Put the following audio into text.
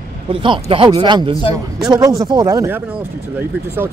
Well, it can't. The whole of London's not. It's what rules are for, though, isn't it? We haven't asked you to leave. We've decided.